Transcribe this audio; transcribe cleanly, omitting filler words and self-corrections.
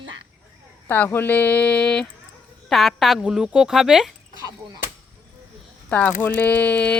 তাহলে tata Gluco খাবে? খাবো না। তাহলে।